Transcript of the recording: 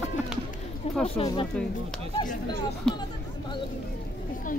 Paşa.